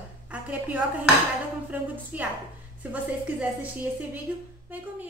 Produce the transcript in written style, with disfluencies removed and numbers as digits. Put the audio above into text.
A crepioca recheada com frango desfiado. Se vocês quiserem assistir esse vídeo, vem comigo.